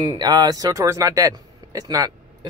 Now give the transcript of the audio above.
SWTOR is not dead. It's not.